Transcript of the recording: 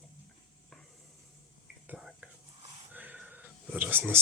Так. Зараз.